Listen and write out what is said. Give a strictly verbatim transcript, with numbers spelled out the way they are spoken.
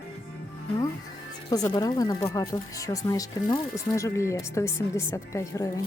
Ну, позабирали набагато, що знижки. Ну, знижок є сто вісімдесят п'ять гривень.